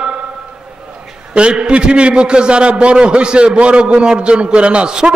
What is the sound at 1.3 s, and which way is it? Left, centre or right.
A man's voice, right.